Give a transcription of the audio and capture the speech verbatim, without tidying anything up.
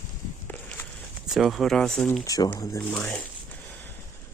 Цього разу нічого немає.